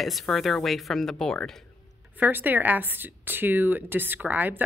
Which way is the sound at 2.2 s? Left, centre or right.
Right.